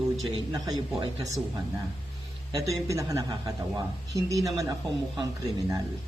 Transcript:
DOJ na kayo po ay kasuhan na. Ito yung pinaka nakakatawa. Hindi naman ako mukhang kriminal.